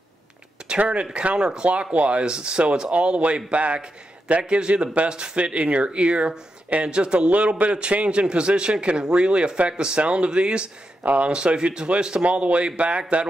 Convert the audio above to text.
Turn it counterclockwise so it's all the way back. That gives you the best fit in your ear, and just a little bit of change in position can really affect the sound of these. So if you twist them all the way back, that